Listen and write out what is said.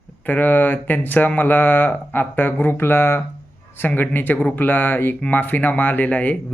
तर त्यांचा मला आता ग्रुपला, संघटनेच्या ग्रुपला एक माफीनामा आलेला आहे.